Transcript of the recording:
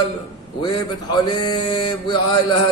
وبيت حوليم وعائلة.